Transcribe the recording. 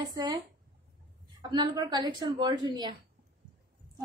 আছে। আপোনালোকৰ কালেকশ্যন বৰ ধুনীয়া।